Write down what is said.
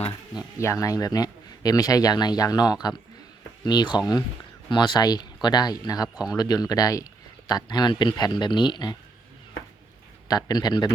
เนี่ยยางในแบบนี้เอ้ยไม่ใช่ยางในยางนอกครับ มีของมอไซค์ก็ได้นะครับ ของรถยนต์ก็ได้ ตัดให้มันเป็นแผ่นแบบนี้นะ ตัดเป็นแผ่นแบบ